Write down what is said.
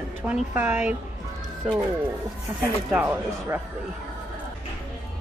25, so $100 roughly.